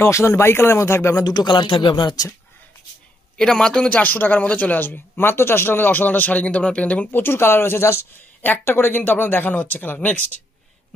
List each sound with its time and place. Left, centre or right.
0.0 s speech: left
1.2 s speech: left
3.3 s speech: centre
7.1 s speech: left
8.4 s speech: left